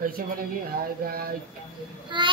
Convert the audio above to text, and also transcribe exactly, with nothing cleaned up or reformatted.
कैसे बोलेंगे? Hi guys.